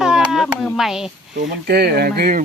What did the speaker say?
มือใหม่ ตัวมันเก้คือ